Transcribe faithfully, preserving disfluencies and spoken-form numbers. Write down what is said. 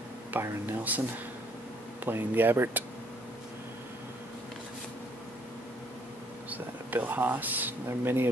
Byron Nelson, Blaine Gabbert. Is that Bill Haas? There are many.